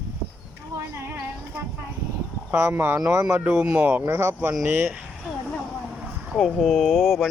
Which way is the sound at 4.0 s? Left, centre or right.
Right.